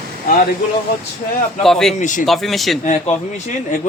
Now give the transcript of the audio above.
আর এগুলো হচ্ছে আপনার coffee machine. Coffee machine. হ্যাঁ, কফি মেশিন। এগুলো।